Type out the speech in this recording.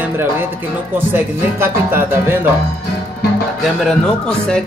Câmera lenta que ele não consegue nem captar, tá vendo, ó? A câmera não consegue.